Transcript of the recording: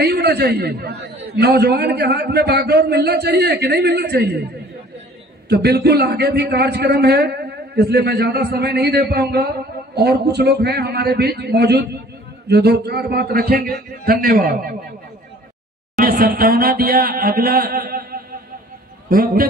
नहीं होना चाहिए? नौजवान के हाथ में बागडोर मिलना चाहिए कि नहीं मिलना चाहिए? तो बिल्कुल आगे भी कार्यक्रम है, इसलिए मैं ज्यादा समय नहीं दे पाऊंगा। और कुछ लोग हैं हमारे बीच मौजूद जो दो चार बात रखेंगे। धन्यवाद। ने सांत्वना दिया। अगला वक्तव्य।